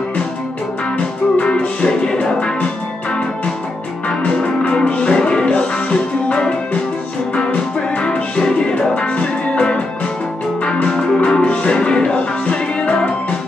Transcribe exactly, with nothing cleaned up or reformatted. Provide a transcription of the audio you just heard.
Shake it up. Shake it up. Shake it up. Shake it up, baby. Shake it up. Shake it up. Shake it up. Shake it up.